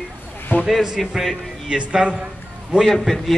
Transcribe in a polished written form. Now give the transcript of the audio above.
Poner siempre y estar muy al pendiente.